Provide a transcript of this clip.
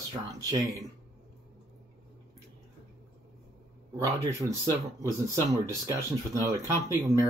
Restaurant chain. Rogers was in similar discussions with another company when